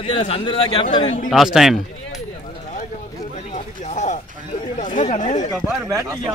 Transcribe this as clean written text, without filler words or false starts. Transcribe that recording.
Toss time.